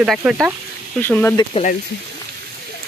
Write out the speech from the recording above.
দেখো, এটা খুব সুন্দর দেখতে লাগছে।